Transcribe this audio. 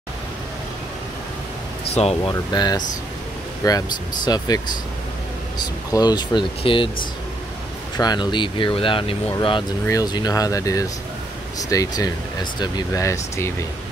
Saltwater bass. Grab some Suffix, some clothes for the kids. Trying to leave here without any more rods and reels. You know how that is. Stay tuned. SW Bass TV.